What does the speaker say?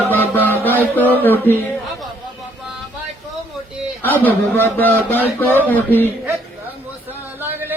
बाबा बायको मोठी. बाबा बाबा बायको मोठी. आ बाबा बाबा बायको मोठी. मोस लागले.